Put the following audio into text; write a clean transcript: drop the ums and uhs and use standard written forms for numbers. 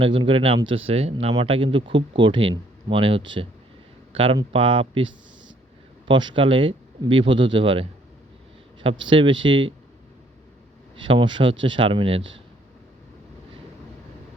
একজন করে নামতেছে। নামাটা কিন্তু খুব কঠিন মনে হচ্ছে, কারণ পা ফসকালে বিপদ হতে পারে। সবচেয়ে বেশি সমস্যা হচ্ছে শারমিনের।